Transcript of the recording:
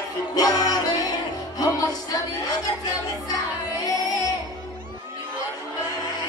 Worry, how much time you gonna tell me sorry? You are the worst.